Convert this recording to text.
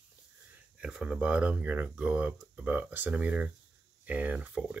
And from the bottom, you're going to go up about a centimeter and fold it.